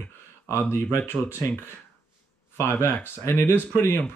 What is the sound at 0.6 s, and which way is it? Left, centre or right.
Speech, left.